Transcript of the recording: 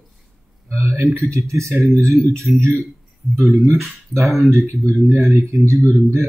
MQTT serimizin 3. bölümü. Daha önceki bölümde, yani ikinci bölümde.